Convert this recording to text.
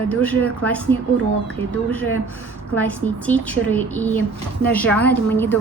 Дуже класні уроки, дуже класні teacher и, і, на жаль, мені